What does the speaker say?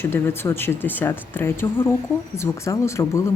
1963 року з вокзалу зробили